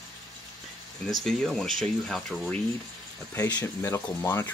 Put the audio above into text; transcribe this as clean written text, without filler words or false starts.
In this video, I want to show you how to read a patient medical monitor.